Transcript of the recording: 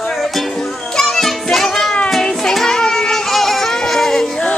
Say hi! Say hi, everyone!